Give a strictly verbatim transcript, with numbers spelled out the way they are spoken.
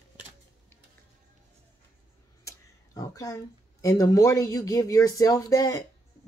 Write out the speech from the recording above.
Okay. And the more that you give yourself that,